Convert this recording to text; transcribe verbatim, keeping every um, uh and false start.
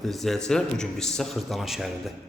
İzləyicilər, bu gün biz sizə Xırdalan şəhərində.